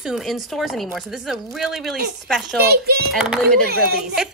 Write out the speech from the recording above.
In stores anymore. So this is a really, really special and limited release. With